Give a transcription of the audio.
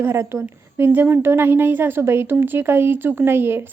घरातून. विंजे म्हणतो, नाही नाही सासूबाई, तुमची काही चूक नाही आहे.